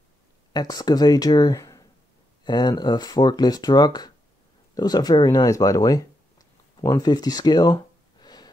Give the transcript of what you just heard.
Excavator and a forklift truck. Those are very nice, by the way. 150 scale.